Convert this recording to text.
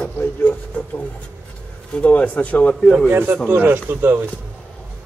Пойдет потом. Ну давай сначала первый. Так это тоже аж туда выставь.